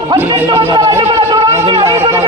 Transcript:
1200 అడుగుల దూరాన్ని 5.